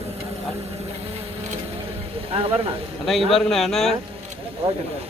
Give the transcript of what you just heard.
அண்ணா, இங்க பாருங்கண்ணா. அண்ணா.